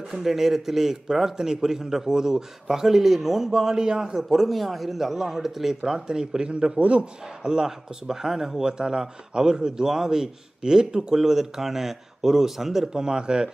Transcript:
இருக்கின்ற நேரத்திலே பிரார்த்தனை புரிகின்ற போது, பகலிலே நோன்பாளியாக பொறுமையாக இருந்து அல்லாஹ்விடத்திலே பிரார்த்தனை புரிகின்ற போதும் அல்லாஹ் சுப்ஹானஹு வ தஆலா அவர்கள் துஆவை ஏற்றுக்கொள்வதற்கான ஒரு சந்தர்ப்பமாக.